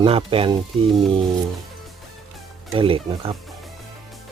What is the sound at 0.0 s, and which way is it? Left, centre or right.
Speech, centre.